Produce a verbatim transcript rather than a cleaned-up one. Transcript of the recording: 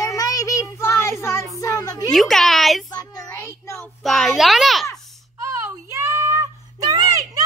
There may be flies on some of you, You guys, but there ain't no flies on us. Oh, yeah? There ain't no